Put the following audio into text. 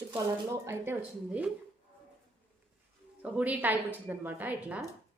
కలర్లో అయితే వచ్చింది. So hoodie type వచ్చింది అనమాట ఇట్లా.